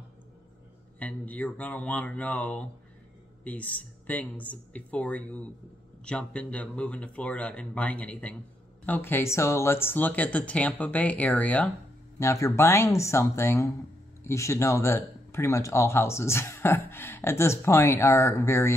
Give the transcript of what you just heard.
And you're going to want to know these things before you jump into moving to Florida and buying anything. Okay, so let's look at the Tampa Bay area. Now, if you're buying something, you should know that pretty much all houses at this point are very